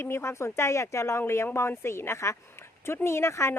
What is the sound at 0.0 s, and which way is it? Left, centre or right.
Speech, left.